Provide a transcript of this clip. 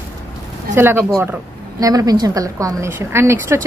So ఇలాగ border నెమలి పింఛం colour combination. And next వచ్చి.